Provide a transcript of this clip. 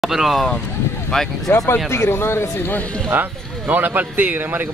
Pero... ¿Qué va para el tigre? Una verga así, ¿no es? ¿Ah? No, no es para el tigre, marico.